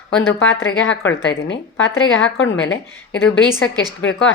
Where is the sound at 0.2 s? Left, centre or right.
Left.